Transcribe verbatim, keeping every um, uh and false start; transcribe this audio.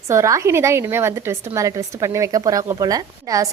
So Ragini தான் இனிமேல் வந்து ட்விஸ்ட் மேலே ட்விஸ்ட் பண்ணி வைக்க போகிறாங்க போல.